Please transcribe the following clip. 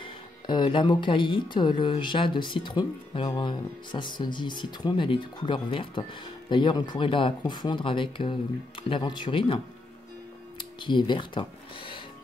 La mokaïte, le jade citron. Alors ça se dit citron, mais elle est de couleur verte. D'ailleurs, on pourrait la confondre avec l'aventurine, qui est verte.